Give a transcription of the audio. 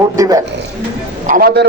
Vote দিবেন। আমাদের।